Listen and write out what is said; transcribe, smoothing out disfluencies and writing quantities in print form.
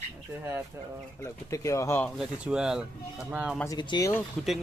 Sehat. Kalau gudeg ya ho, nggak dijual karena masih kecil, gudeg.